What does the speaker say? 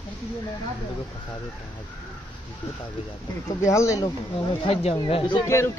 हम लोग को फंसा देते हैं आज, बहुत आगे जाते हैं। तो बिहान ले लो। मैं फंस जाऊंगा। रुकिए।